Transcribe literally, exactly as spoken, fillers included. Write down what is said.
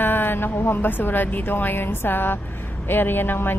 Nakuhang basura dito ngayon sa area ng Manila.